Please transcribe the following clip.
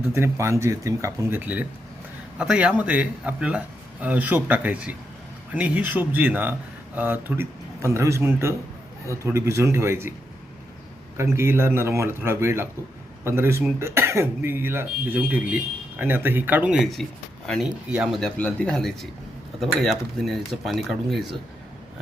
पद्धतीने पान जे आहे ते मी कापून घेतलेले आहेत. आता यामध्ये आपल्याला शोप टाकायची आणि ही शोप जी आहे ना थोडी 15-20 मिनटं थोडी भिजवून ठेवायची, कारण की हिला नरम व्हायला थोडा वेळ लागतो. 15-20 मिनटं मी हिला भिजवून ठेवली आणि आता ही काढून घ्यायची आणि यामध्ये आपल्याला ती घालायची. आता बघा, या पद्धतीने याचं पाणी काढून घ्यायचं.